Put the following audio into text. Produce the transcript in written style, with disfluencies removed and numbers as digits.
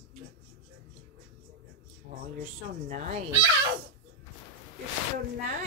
Oh, you're so nice. You're so nice.